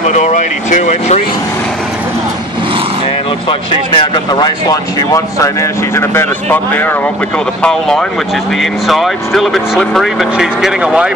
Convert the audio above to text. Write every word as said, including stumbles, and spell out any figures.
Commodore eighty-two entry. And looks like she's now got the race line she wants, so now she's in a better spot there on what we call the pole line, which is the inside. Still a bit slippery, but she's getting away.